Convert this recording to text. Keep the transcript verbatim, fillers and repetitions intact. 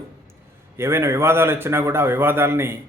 ఏవైనా వివాదాలు వచ్చినా కూడా ఆ వివాదాలని.